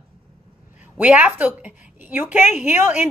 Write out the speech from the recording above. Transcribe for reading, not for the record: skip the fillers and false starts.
We have to, you can't heal in.